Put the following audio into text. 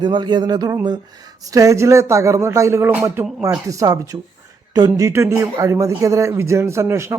നൽകിയതിനെ തുടർന്ന് സ്റ്റേജിലെ തകർന്ന ടൈലുകളും മറ്റും മാറ്റി സ്ഥാപിച്ചു. 2020യും അഴിമതിക്കെതിരെ വിജിലൻസ് അന്വേഷണം.